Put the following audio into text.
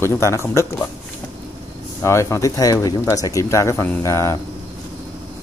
Của chúng ta nó không đứt các bạn. Rồi phần tiếp theo thì chúng ta sẽ kiểm tra cái phần.